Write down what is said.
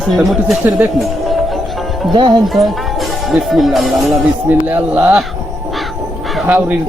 আমি একটু চেষ্টা করে দেখুন। দেখেন তো। বিসমিল্লাহ আল্লাহ, আল্লাহ বিসমিল্লাহ আল্লাহ। হাউরির।